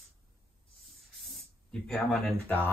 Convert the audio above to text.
die permanent da.